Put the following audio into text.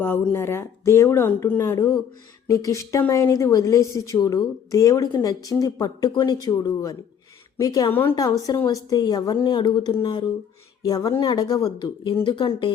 బాగున్నారా? దేవుడు అంటున్నాడు, నీకు ఇష్టమైనది వదిలేసి చూడు, దేవుడికి నచ్చింది పట్టుకొని చూడు అని. మీకు అమౌంట్ అవసరం వస్తే ఎవరిని అడుగుతున్నారు? ఎవరిని అడగవద్దు. ఎందుకంటే